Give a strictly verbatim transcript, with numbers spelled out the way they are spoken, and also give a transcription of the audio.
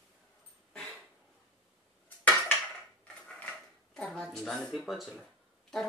తర్వాత దాన్ని తిప్పొచ్చులే.